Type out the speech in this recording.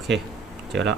ເຄ เจอแล้ว